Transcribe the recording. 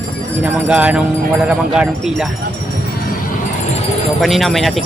Hindi naman gaanong, wala naman gaanong pila. So kanina may.